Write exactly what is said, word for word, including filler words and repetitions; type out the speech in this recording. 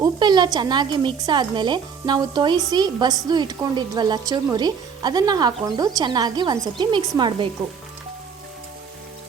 ಉಪ್ಪೆಲ್ಲ ಚೆನ್ನಾಗಿ ಮಿಕ್ಸ್ ಆದಮೇಲೆ ನಾವು ತೊಯ್ಸಿ ಬಸ್ದು ಇಟ್ಕೊಂಡಿದ್ವಲ್ಲ ಚುರ್ಮುರಿ, ಅದನ್ನು ಹಾಕ್ಕೊಂಡು ಚೆನ್ನಾಗಿ ಒಂದ್ಸತಿ ಮಿಕ್ಸ್ ಮಾಡಬೇಕು.